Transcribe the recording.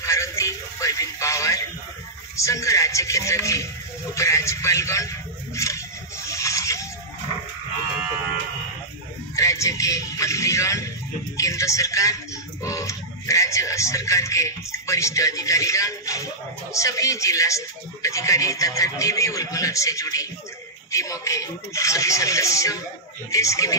भारती परवीन पवार, संघ राज्य क्षेत्र के उपराज्यपालगण, राज्य के मंत्रीगण, केंद्र सरकार और राज्य सरकार के वरिष्ठ अधिकारीगण, सभी जिला अधिकारी तथा टीबी उन्मूलन से जुड़ी टीमों के सभी सदस्य, देश के।